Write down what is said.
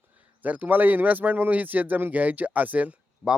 जर तुम्हाला इन्व्हेस्टमेंट म्हणून ही शेतजमीन घ्यायची असेल.